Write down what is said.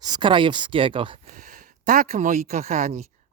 Z Krajewskiego. Tak, moi kochani.